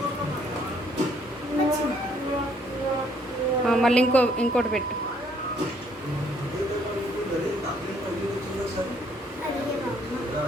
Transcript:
వచ్చింది. మళ్ళీ ఇంకోటి పెట్టు. అరే.